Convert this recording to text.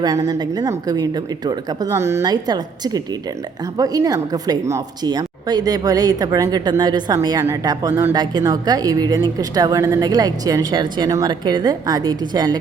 വേണമെന്നുണ്ടെങ്കിൽ നമുക്ക് വീണ്ടും ഇട്ട് കൊടുക്കാം. അപ്പോൾ നന്നായി തിളച്ച് കിട്ടിയിട്ടുണ്ട്. അപ്പോൾ ഇനി നമുക്ക് ഫ്ലെയിം ഓഫ് ചെയ്യാം. അപ്പോൾ ഇതേപോലെ ഈത്തപ്പഴം കിട്ടുന്ന ഒരു സമയമാണ് കേട്ടോ. അപ്പോൾ ഒന്ന് ഉണ്ടാക്കി നോക്കുക. ഈ വീഡിയോ നിങ്ങൾക്ക് ഇഷ്ടമാവുകയാണെന്നുണ്ടെങ്കിൽ ലൈക്ക് ചെയ്യാനും ഷെയർ ചെയ്യാനും മറക്കരുത്. ആദ്യമായിട്ട് ചാനൽ